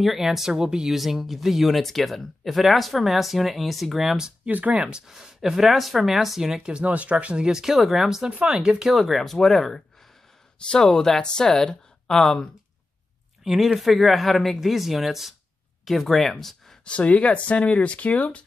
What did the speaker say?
Your answer will be using the units given. If it asks for mass unit and you see grams, use grams. If it asks for mass unit, gives no instructions and gives kilograms, then fine, give kilograms, whatever. So that said, you need to figure out how to make these units give grams. So you got centimeters cubed.